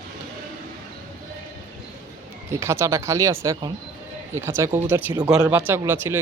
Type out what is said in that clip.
এই খাঁচাটা খালি আছে এখন। এই খাঁচায় কবুতর ছিল, ঘরের বাচ্চাগুলো ছিল।